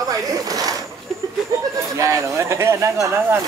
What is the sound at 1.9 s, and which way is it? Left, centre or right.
Speech, right.